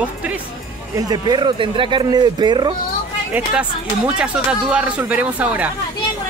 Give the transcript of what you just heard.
¿Postres? ¿El de perro tendrá carne de perro? Estas y muchas otras dudas resolveremos ahora.